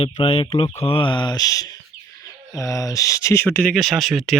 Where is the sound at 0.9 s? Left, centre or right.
Left.